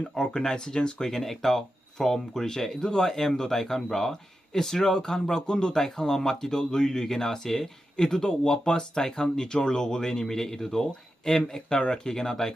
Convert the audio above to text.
Organizations koi kena ekta form kurishe. Etu la aim toh tai khan pra Israel khan pra kuntu tai khan la mati toh lui lui kena ase, etu toh wapas tai khan nijor lobole nimite etu toh aim ekta rakhi kena tai.